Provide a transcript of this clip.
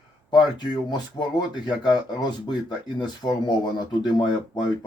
Партію москворотих, яка розбита і не сформована, туди мають.